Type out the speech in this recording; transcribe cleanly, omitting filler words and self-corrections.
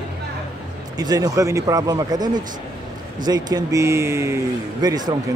If they don't have any problem academics, they can be very strong in.